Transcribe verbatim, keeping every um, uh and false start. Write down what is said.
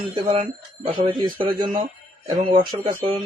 নিতে পারেন বাসা বাড়িতে ইউজ করার জন্য এবং ওয়ার্কশপ কাজ করার।